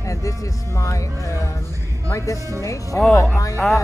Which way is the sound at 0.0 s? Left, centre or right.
Left.